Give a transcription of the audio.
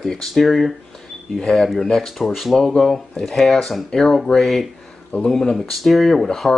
The exterior, you have your Nextorch logo. It has an aero grade aluminum exterior with a